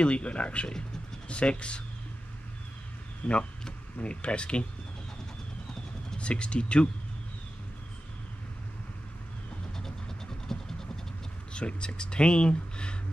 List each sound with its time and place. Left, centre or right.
0.0 s speech: left
3.2 s speech: left
6.1 s speech: left
9.8 s vehicle: centre
11.5 s speech: left